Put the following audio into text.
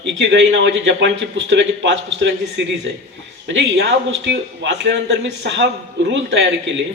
Ikigai नावाची जपानची पुस्तकाची 5 पुस्तकांची सिरीज आहे. म्हणजे या गोष्टी वाचल्यानंतर मी 6 रूल तयार केले.